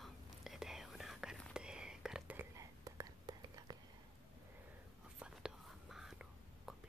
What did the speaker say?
Ed è una cartelletta, cartella che ho fatto a mano.